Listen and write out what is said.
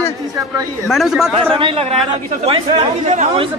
Madam से बात कर रहे हैं। नहीं लग रहा है ना कि।